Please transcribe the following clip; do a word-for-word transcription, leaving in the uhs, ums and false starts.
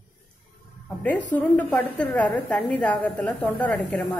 அப்படியே சுருண்டு படுத்துடுறாரு தண்ணி தாகத்தில் தொண்டர் அடைக்கிற மாதிரி.